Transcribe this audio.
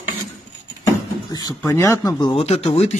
Чтобы понятно было, вот это вытащить.